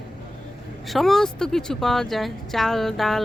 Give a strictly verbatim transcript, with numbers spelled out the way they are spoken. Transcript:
সমস্ত কিছু পাওয়া যায়, চাল ডাল।